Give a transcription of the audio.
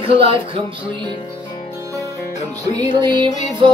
Life complete, completely revolved.